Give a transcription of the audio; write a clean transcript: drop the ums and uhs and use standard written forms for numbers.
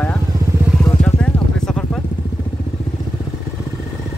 आया। तो चलते हैं अपने सफ़र पर।